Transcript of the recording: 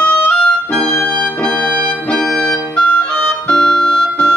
(no speech)